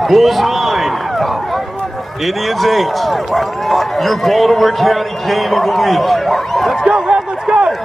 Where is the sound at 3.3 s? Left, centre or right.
Centre.